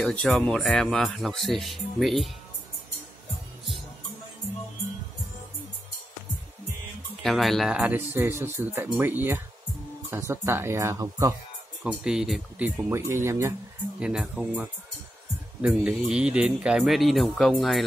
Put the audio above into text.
Cho một em lọc xì Mỹ. Em này là ADC xuất xứ tại Mỹ nhé, sản xuất tại Hồng Kông, công ty của Mỹ anh em nhé. Nên là không đừng để ý đến cái made in Hồng Kông hay.